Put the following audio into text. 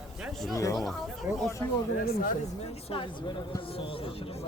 Duruyor ama. O suyu oradan alır mısın?